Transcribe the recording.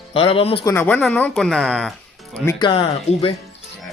Ahora vamos con la buena, ¿no? Con la Mica V.